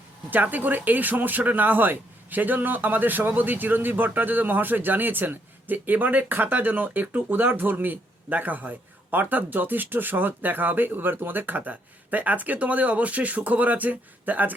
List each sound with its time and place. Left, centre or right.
0.3 s speech: right